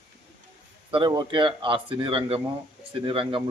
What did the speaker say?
సరే, ఓకే. ఆ సినీ రంగంలో.